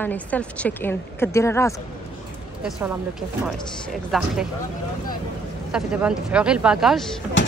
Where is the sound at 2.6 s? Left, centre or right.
Centre.